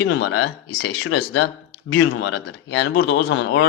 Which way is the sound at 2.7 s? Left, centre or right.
Left.